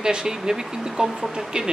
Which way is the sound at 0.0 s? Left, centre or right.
Centre.